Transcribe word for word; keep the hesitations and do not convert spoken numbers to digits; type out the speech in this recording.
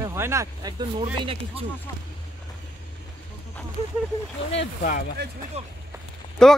হয় না, একদম নড়বেই না কিচ্ছু। ওরে বাবা। তোমাকে।